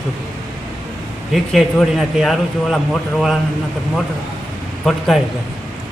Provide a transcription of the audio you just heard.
રિક્ષા તોડી નાખી. સારું છે ઓલા મોટરવાળાને, નકર મોટર ભટકાઈ જાય.